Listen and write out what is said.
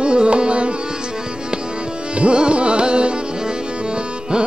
(no speech)